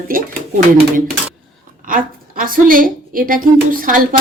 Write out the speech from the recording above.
দিয়ে করে নেবেন। আর আসলে এটা কিন্তু শাল।